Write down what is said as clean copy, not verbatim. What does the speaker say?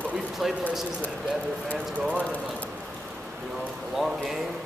But we've played places that have had their fans going, and you know, a long game.